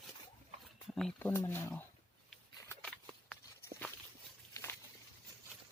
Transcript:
ไอ้ต้นมะนาว